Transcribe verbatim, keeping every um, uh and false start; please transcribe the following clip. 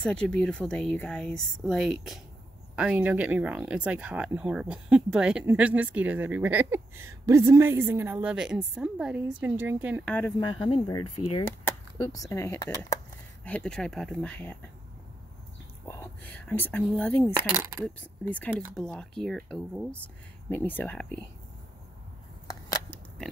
Such a beautiful day, you guys. Like, I mean, don't get me wrong. It's like hot and horrible, but there's mosquitoes everywhere. But it's amazing and I love it. And somebody's been drinking out of my hummingbird feeder. Oops, and I hit the I hit the tripod with my hat. Oh, I'm just, I'm loving these kind of, oops, these kind of blockier ovals. Make me so happy.